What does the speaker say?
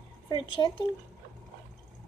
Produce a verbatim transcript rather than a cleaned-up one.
For enchanting.